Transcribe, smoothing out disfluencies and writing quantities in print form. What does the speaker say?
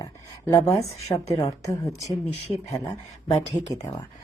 লাবাস শব্দের অর্থ হচ্ছে মিশিয়ে ফেলা বা ঢেকে দেওয়া।